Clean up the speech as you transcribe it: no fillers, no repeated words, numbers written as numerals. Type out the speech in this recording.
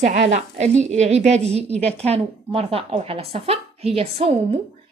تعالى لعباده إذا كانوا مرضى أو على سفر هي صوم.